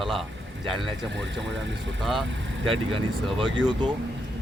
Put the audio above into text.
झाला जालन्याच्या मोर्चामध्ये आम्ही स्वतः त्या ठिकाणी सहभागी होतो.